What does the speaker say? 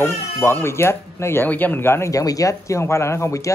Cũng vẫn bị chết, nó vẫn bị chết, mình gửi nó vẫn bị chết chứ không phải là nó không bị chết.